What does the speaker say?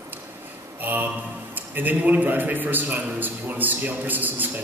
And then you want to graduate first-timers, you want to scale persistent spending.